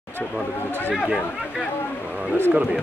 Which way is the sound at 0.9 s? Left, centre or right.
Centre.